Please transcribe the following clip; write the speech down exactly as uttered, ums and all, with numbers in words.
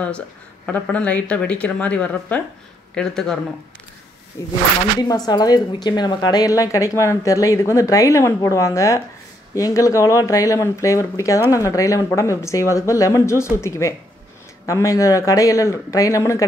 படப்படம் லைட்டாக வெடிக்கிற மாதிரி வர்றப்ப எடுத்துக்கிறணும். இது மந்தி மசாலா தான் இதுக்கு முக்கியமே. நம்ம கடையெல்லாம் கிடைக்குமான்னு தெரில. இதுக்கு வந்து ட்ரை லெமன் போடுவாங்க. எங்களுக்கு அவ்வளோவா dry lemon flavour பிடிக்காதனால நாங்கள் ட்ரை லெமன் போடாமல் இப்படி செய்வோம். அதுக்கு பதில் லெமன் ஜூஸ் ஊற்றிக்குவேன். நம்ம எங்கள் கடையில் ட்ரை லெமனும்.